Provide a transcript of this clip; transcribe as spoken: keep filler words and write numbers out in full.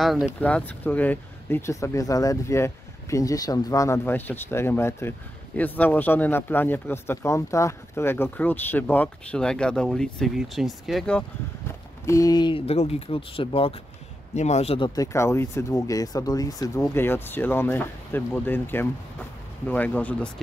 Plac, który liczy sobie zaledwie pięćdziesiąt dwa na dwadzieścia cztery metry. Jest założony na planie prostokąta, którego krótszy bok przylega do ulicy Wilczyńskiego i drugi krótszy bok niemalże dotyka ulicy Długiej. Jest od ulicy Długiej oddzielony tym budynkiem byłego żydowskiego.